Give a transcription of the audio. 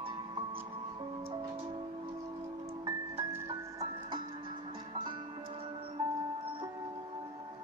(no speech)